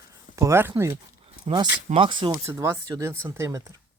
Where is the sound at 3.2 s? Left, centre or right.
Right.